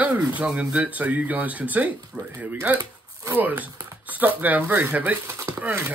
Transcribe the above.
So I'm going to do it so you guys can see. Right, here we go. Oh, it's stuck down very heavy. Okay.